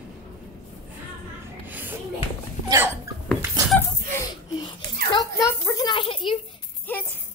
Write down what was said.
Nope, nope, we're gonna hit you. Hit.